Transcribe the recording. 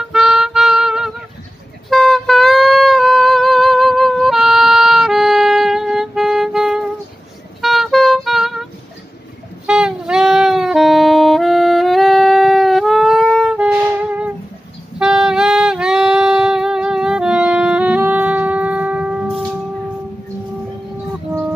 (no speech)